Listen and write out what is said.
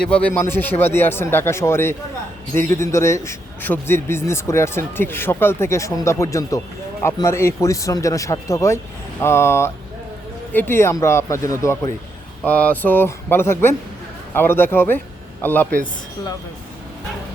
যেভাবে মানুষের সেবা দিয়ে আসছেন ঢাকা শহরে, দীর্ঘদিন ধরে সবজির বিজনেস করে আসছেন, ঠিক সকাল থেকে সন্ধ্যা পর্যন্ত আপনার এই পরিশ্রম যেন সার্থক হয়, এটি আমরা আপনার জন্য দোয়া করি। সো ভালো থাকবেন, আবারও দেখা হবে। আল্লাহ হাফেজ। আল্লাহ হাফেজ।